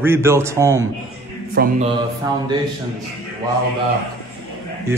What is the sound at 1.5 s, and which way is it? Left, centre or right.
Speech, right.